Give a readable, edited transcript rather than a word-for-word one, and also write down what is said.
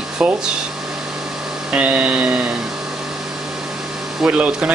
volts, and with load connection.